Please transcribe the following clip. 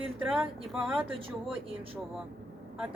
Фільтра і багато чого іншого. А